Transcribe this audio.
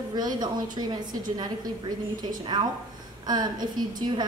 Really, the only treatment is to genetically breed the mutation out. If you do have